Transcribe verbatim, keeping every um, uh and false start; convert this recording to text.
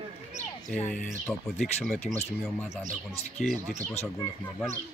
Ε, το αποδείξαμε ότι είμαστε μια ομάδα ανταγωνιστική. Δείτε πόσα γκολ έχουμε βάλει.